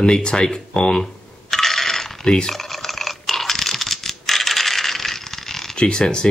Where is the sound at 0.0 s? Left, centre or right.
Centre.